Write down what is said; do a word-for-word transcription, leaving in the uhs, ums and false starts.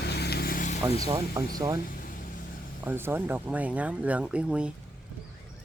อ่อนซ้อนอ่อนซ้อน อ่อนซ้อนดอกไม้งามเหลืองอุ้ยหุย